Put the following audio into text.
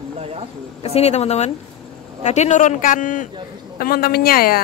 Ke sini teman-teman. Tadi nurunkan teman-temannya ya.